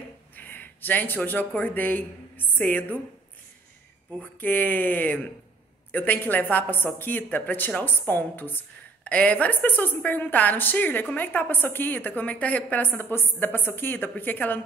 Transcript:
Gente, hoje eu acordei cedo, porque eu tenho que levar a Paçoquita pra tirar os pontos. Várias pessoas me perguntaram: Shirley, como é que tá a Paçoquita? Como é que tá a recuperação da Paçoquita? Por que que ela não